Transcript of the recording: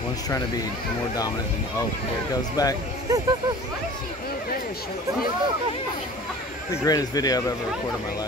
One's trying to be more dominant than, oh, here it goes back. The greatest video I've ever recorded in my life.